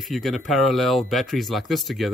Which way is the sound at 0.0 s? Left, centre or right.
Centre.